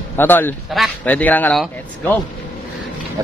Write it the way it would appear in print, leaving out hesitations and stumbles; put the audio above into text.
Tol, Tara! Ready ka lang ano? Let's go!